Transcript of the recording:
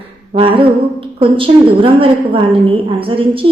వారు కొంచెం దూరం వరకు వాళ్ళని అనుసరించి.